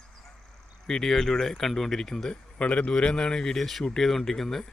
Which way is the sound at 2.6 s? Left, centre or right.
Centre.